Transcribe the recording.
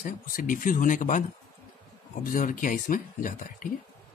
है उससे डिफ्यूज होने के बाद ऑब्जर्वर की आइस में जाता है, ठीक है।